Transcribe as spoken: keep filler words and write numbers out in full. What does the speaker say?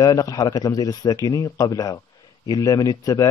نقل حركة الهمزة إلى الساكن قبلها إلا من اتبع.